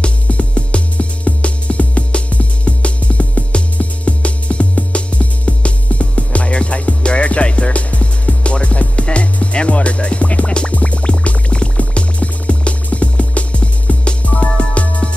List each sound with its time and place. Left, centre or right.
0.3 s music: left